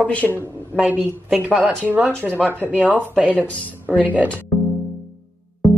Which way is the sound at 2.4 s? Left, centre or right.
Centre.